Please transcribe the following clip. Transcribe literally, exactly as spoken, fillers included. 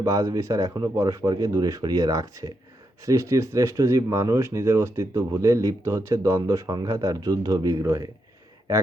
বাছ বিচার এখনও পরস্পরকে দূরে সরিয়ে রাখছে। সৃষ্টির শ্রেষ্ঠ জীব মানুষ নিজের অস্তিত্ব ভুলে লিপ্ত হচ্ছে দ্বন্দ্ব, সংঘাত আর যুদ্ধ বিগ্রহে।